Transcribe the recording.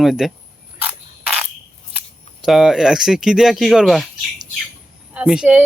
মধ্যে। তা আজকে কি দিয়া কি করবা? আজকে।